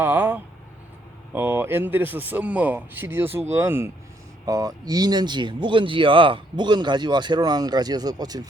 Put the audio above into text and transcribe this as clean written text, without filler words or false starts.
Endless Summer 시리즈 숙은 2년지 묵은 지와 묵은 가지와 새로 난 가지에서 꽃을.